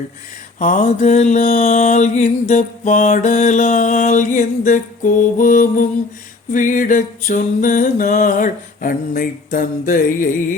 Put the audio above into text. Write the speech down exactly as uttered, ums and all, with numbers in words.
ஆதலால் இந்த பாடலால் எந்த கோபமும் வீடச் சொன்ன நாள் அன்னை தந்தையை.